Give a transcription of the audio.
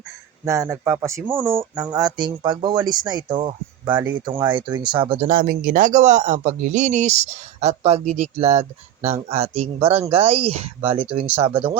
Na nagpapasimuno ng ating pagbawalis na ito. Bali ito nga ay tuwing Sabado namin ginagawa ang paglilinis at pagdidiklag ng ating barangay. Bali tuwing Sabado nga.